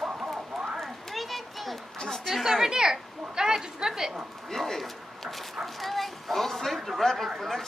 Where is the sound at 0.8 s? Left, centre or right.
Centre.